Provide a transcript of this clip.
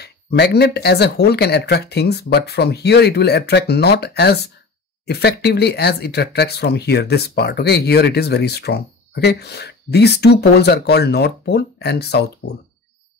Magnet as a whole can attract things, but from here it will attract not as effectively as it attracts from here, this part. Okay, here it is very strong. Okay, these two poles are called North Pole and South Pole.